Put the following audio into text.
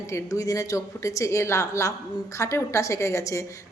2 দিনে চোখ ফুটেছে, এ খাটে উঠা শিখে গেছে।